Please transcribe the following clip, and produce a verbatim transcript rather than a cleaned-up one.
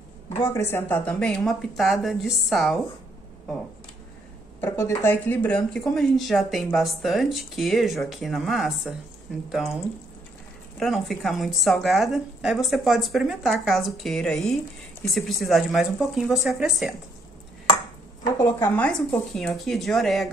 Vou acrescentar também uma pitada de sal, ó, pra poder tá equilibrando, porque como a gente já tem bastante queijo aqui na massa, então, pra não ficar muito salgada, aí você pode experimentar caso queira aí, e se precisar de mais um pouquinho, você acrescenta. Vou colocar mais um pouquinho aqui de orégano.